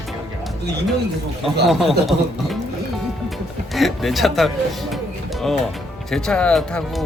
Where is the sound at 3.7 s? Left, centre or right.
Centre.